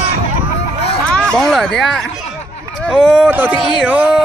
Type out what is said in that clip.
Poob lawm thiab. Ub, tau thib ib.